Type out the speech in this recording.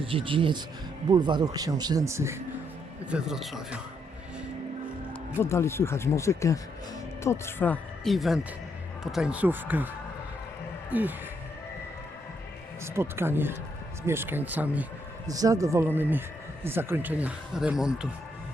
Dziedziniec Bulwarów Książęcych we Wrocławiu. W oddali słychać muzykę. To trwa event, potańcówka i spotkanie z mieszkańcami zadowolonymi z zakończenia remontu.